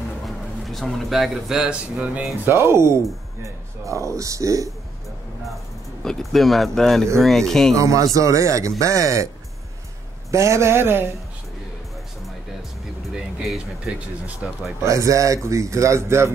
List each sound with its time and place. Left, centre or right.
0.2 s speech: centre
2.4 s a man's voice: right
6.0 s speech: centre
7.7 s speech: right
10.3 s a man's voice: right
13.1 s a sound: centre
13.8 s speech: centre
14.8 s speech: right